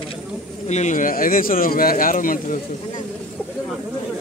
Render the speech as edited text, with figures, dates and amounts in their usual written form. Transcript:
ಇಲ್ಲ ಇಲ್ಲ, ಇದೇ ಸರ್, ಯಾರು ಮಾಡ್ತಿದ್ದಾರೆ ಸರ್?